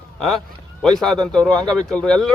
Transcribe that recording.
ವಯಸ್ಸಾದಂಥವ್ರು, ಅಂಗವಿಕಲರು ಎಲ್ಲರೂ.